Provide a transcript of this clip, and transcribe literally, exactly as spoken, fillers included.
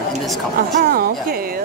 In this competition. Aha, okay.